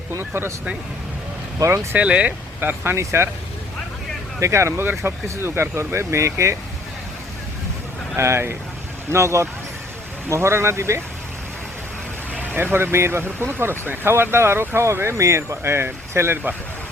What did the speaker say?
কোনো খরচ নেই, বরং ছেলে তার ফার্নিচার থেকে আরম্ভ করে সব কিছু জোগাড় করবে, মেয়েকে নগদ মোহরানা দিবে। এরপরে মেয়ের বাপের কোনো খরচ নেই, খাবার দাবারও খাওয়াবে মেয়ের ছেলের বাপের।